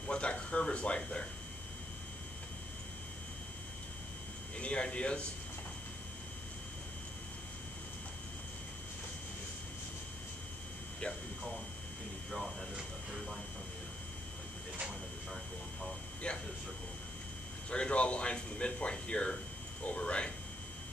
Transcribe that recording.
What that curve is like there. Any ideas? Yeah. Can you draw a third line from the midpoint of the triangle on top? Yeah. To the circle. So I can draw a line from the midpoint here over, right?